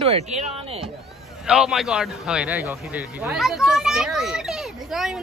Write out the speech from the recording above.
Do it. Get on it. Oh my god. Okay, there you go. He did it. Why is it so scary? It's not even.